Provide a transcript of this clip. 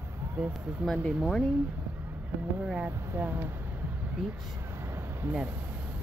This is Monday morning, and we're at Beach Kinetic.